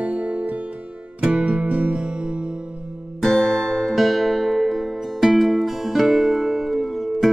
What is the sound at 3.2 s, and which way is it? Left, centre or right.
Music, centre.